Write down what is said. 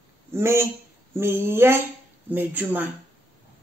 Me, meyɛ m'adwuma.